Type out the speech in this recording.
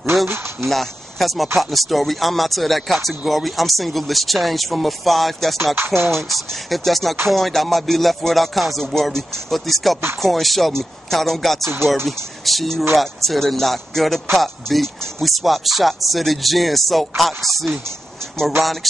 Really? Nah. That's my partner story. I'm out to that category. I'm single as change from a five. That's not coins. If that's not coined, I might be left with all kinds of worry. But these couple coins show me I don't got to worry. She rock to the knock of the pop beat. We swap shots of the gin, so oxy. Moronic.